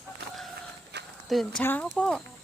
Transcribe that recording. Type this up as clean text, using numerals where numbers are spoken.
ตื่นเช้าก็